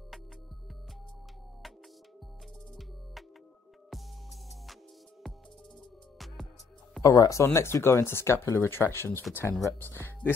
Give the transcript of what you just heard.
Alright, so next we go into scapular retractions for 10 reps. This